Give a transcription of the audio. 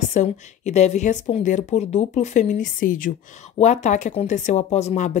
E deve responder por duplo feminicídio. O ataque aconteceu após uma